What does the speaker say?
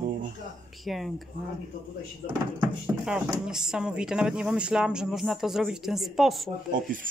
Piękne. Naprawdę niesamowite. Nawet nie pomyślałam, że można to zrobić w ten sposób. Opis.